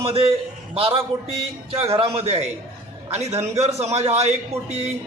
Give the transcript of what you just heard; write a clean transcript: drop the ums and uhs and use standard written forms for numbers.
मध्ये 12 कोटीच्या घरामध्ये आहे आणि धनगर समाज हा 1 कोटी.